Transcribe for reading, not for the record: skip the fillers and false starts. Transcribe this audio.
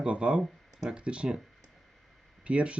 Praktycznie pierwszy.